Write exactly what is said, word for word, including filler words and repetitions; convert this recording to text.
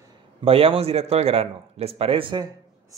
Vayamos directo al grano, ¿les parece?